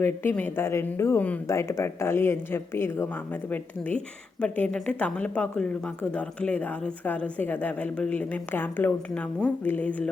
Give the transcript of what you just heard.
పెట్టి మిగతా రెండు బయట పెట్టాలి అని చెప్పి ఇదిగో మా అమ్మ అయితే పెట్టింది. బట్ ఏంటంటే తమలపాకులు మాకు దొరకలేదు ఆ రోజుకి ఆ రోజే కదా అవైలబుల్. మేము క్యాంప్లో ఉంటున్నాము విలేజ్లో.